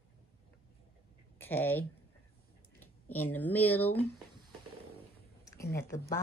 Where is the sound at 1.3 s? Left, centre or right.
Centre.